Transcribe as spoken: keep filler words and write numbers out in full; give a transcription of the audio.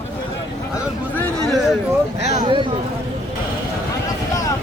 বুঝিনি রে।